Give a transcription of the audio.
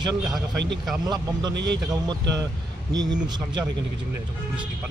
Ha ka finding kam lap bym don ei ei, te ka mut ngi ngin ym sngap jar ïa kane ka jingleh jong ka police department.